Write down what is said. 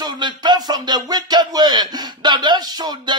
Repent from the wicked way, that they should.